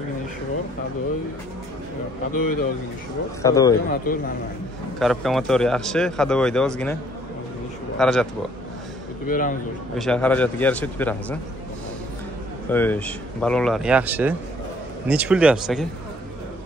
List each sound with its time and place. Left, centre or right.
2.3 s a man's voice: left
3.4 s speech: centre
4.1 s a man's voice: left
4.9 s speech: centre
8.0 s speech: centre
9.3 s a man's voice: left
9.9 s speech: centre
12.7 s speech: centre